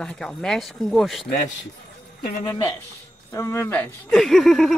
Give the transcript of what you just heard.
Raquel, mexe com gosto. Mexe. Mexe. Mexe.